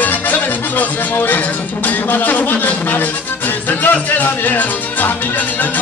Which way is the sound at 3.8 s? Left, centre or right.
Left.